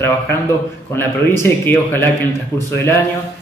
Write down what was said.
Trabajando con la provincia y que ojalá que en el transcurso del año.